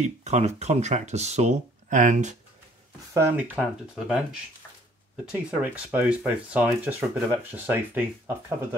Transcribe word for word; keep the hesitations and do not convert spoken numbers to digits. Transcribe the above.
Kind of contractor's saw and firmly clamped it to the bench. The teeth are exposed both sides just for a bit of extra safety. I've covered